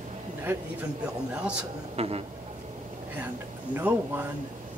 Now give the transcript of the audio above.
Not even Bill Nelson. Mm-hmm. And no one